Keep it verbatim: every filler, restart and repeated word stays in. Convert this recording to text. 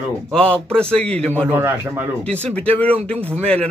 Ah, kupresekile malume. Kahle malume. Tinsimbi tebelungu tingivumele.